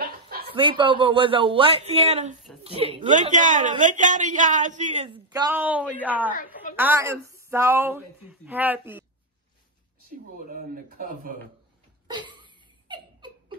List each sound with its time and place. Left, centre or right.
0.5 s a woman's voice: centre
5.1 s a woman's voice: centre
10.5 s a woman's voice: right
12.1 s laughter: centre